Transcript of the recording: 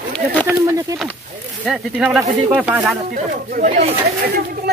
Dapat ano man nakita. Eh, titingnan ko lang kung di ko pa lalo dito.